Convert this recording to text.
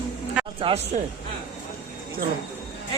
আচ্ছা, আসছে, চলো।